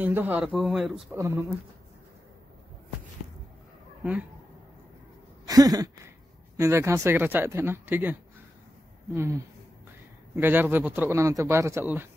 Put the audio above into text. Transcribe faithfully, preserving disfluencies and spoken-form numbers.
ᱤᱧ ᱫᱚ ᱟᱨ ᱵᱟᱹᱦᱩ ᱦᱚᱸᱭ ᱟᱹᱨᱩᱵ ᱥᱟᱯᱷᱟᱜ ᱠᱟᱱᱟ ᱵᱟᱹᱱᱩᱜᱼᱟ। ᱦᱮᱸ ᱱᱤᱭᱟᱹ ᱫᱚ ᱜᱷᱟᱥ ᱮ ᱨᱟᱪᱟᱜ ᱮᱫ ᱛᱟᱦᱮᱱᱟ, ᱴᱷᱤᱠ ᱜᱮᱭᱟ। ᱦᱩᱸ ᱜᱟᱡᱟᱲ ᱫᱚ ᱵᱚᱛᱚᱨᱚᱜ ᱠᱟᱱᱟ, ᱚᱱᱟᱛᱮ ᱵᱟᱭ ᱨᱟᱪᱟᱜ ᱞᱮᱫᱟ।